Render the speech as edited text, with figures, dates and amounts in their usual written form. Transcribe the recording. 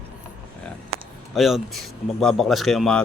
Ayan. Ayun, kung magbabaklas kayo mga